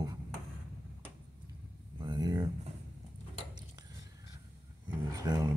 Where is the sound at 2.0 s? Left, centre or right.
Centre.